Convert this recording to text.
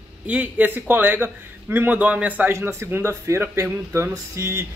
E esse colega me mandou uma mensagem na segunda-feira perguntando se